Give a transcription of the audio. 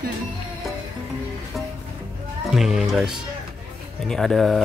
Nih guys, ini ada